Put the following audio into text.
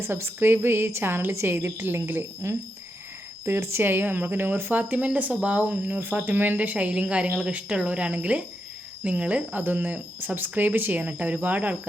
Subscribe ഈ channel ചെയ്തിട്ടില്ലെങ്കിൽ തീർച്ചയായും നമ്മൾക്ക് നൂർ ഫാത്തിമേന്റെ സ്വഭാവവും നൂർ ഫാത്തിമേന്റെ ശൈലിയും കാര്യങ്ങളൊക്കെ ഇഷ്ടമുള്ളവരാണെങ്കിൽ നിങ്ങൾ അതൊന്ന് സബ്സ്ക്രൈബ് ചെയ്യണം കേട്ടോ. ഒരുപാട് ആൾക്കാർ.